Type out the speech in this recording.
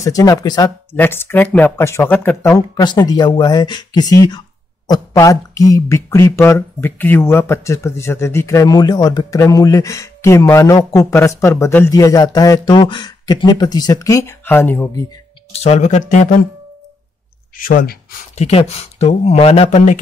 सचिन आपके साथ let's crack में आपका स्वागत करता हूं। प्रश्न दिया हुआ है, किसी उत्पाद की बिक्री पर बिक्री हुआ 25%, यदि क्रय मूल्य और विक्रय मूल्य के मानों को परस्पर बदल दिया जाता है तो कितने प्रतिशत की हानि होगी। सॉल्व करते हैं अपन, सॉल्व। ठीक है, तो माना अपन ने।